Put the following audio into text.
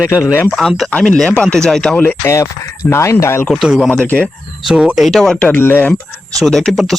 একটা র্যাম্প আনতে, I mean lamp আনতে যাই, তাহলে F9 dial করতে হইব আমাদেরকে। সো এইটাও একটা ল্যাম্প। সো দেখতে পারতো।